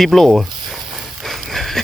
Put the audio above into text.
10 โล